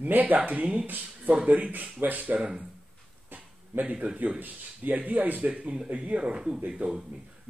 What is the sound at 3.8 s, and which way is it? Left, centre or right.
Speech, right.